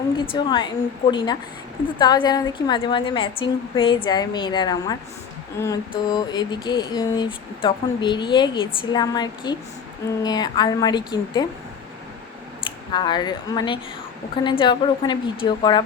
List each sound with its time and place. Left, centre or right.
0.3 s mantra: centre
1.1 s a woman's voice: centre
2.0 s mantra: centre
10.2 s a woman's voice: centre
12.9 s a woman's voice: centre
14.4 s mantra: centre